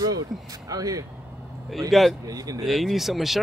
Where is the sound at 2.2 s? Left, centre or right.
Right.